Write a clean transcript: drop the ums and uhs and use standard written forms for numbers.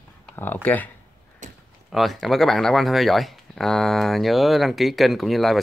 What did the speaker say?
Ok. Rồi, cảm ơn các bạn đã quan tâm theo dõi. Nhớ đăng ký kênh cũng như like và.